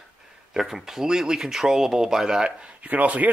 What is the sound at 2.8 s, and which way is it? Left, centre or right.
Speech, right.